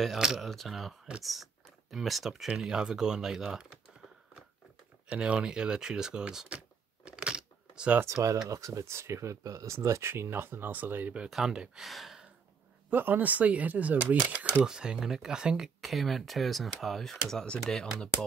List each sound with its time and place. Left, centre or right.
0.2 s speech: centre
5.1 s speech: centre
7.1 s a sound: centre
8.0 s speech: right
11.2 s speech: centre
12.9 s speech: right; by 18.1 s centre